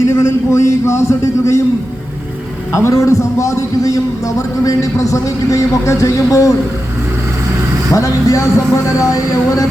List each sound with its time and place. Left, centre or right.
0.1 s a man's voice: left
2.7 s a man's voice: left
7.9 s a man's voice: left